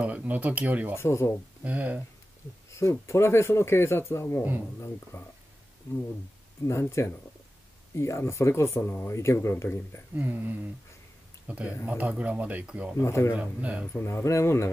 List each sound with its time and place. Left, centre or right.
0.0 s speech: centre
0.9 s speech: left
1.6 s speech: centre
2.7 s speech: left
6.6 s speech: left
10.1 s speech: right
13.0 s speech: left
13.4 s speech: centre
14.0 s speech: left